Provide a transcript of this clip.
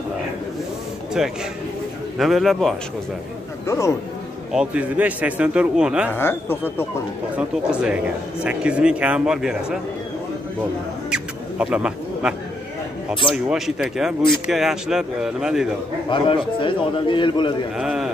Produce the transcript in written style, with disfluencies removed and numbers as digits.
Tak. Nomerlar bor ishqibozlar. 4 10. 605 84 10, ha? Ha, 99. 99 ekan. 8000 kam bor berasiz. Bo'ldi. Qoplon, ma, ma. Qoplon yuvosh it ekan. Bu itga yaxshilab nima deydi? Parvarish qilsangiz odamga el bo'ladigan. Ha.